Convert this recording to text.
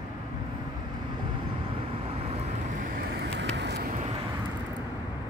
(no speech)